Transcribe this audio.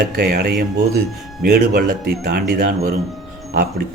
இலக்கை அடையும் போது மேடு பள்ளத்தை தாண்டிதான் வரும். அப்படி.